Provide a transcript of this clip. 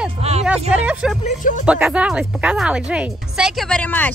У меня сгоревшее плечо. Показалось, показалось, Жень. Thank you very much.